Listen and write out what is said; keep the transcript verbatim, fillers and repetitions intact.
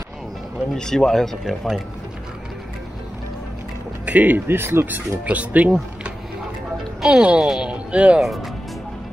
Let me see what else I can find. Okay, this looks interesting. Oh, yeah.